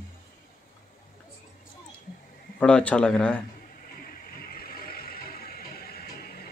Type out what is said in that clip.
बड़ा अच्छा लग रहा है।